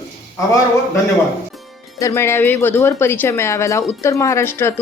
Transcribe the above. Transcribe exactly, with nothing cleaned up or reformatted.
आभार व धन्यवाद. दरम्यान, यावेळी वधूवर परिचय मेळाव्याला उत्तर महाराष्ट्रातून.